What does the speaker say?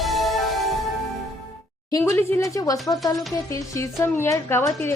हिंगोली जिल्ह्याच्या वसमत तालुक्यातील शिरसम या गावातील.